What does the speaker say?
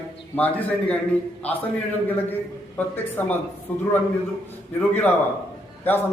माजी सैनिकांनी असं नियोजन केलं की प्रत्येक समाज सुदृढ आणि निरोगी राहावा. त्या.